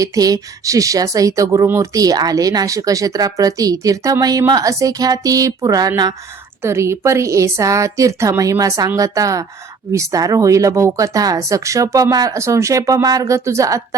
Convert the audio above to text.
येथे शिष्यासहित गुरुमूर्ती आले नाशिक क्षेत्राप्रती. तीर्थमहिमा असे ख्याती पुराणा तरी परी ऐसा तीर्थ महिमा सांगता विस्तार होईल बहुकथा. संक्षेप मार्ग तुझा आत्ता.